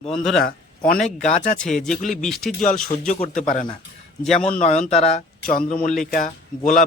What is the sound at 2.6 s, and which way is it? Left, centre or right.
Speech, left.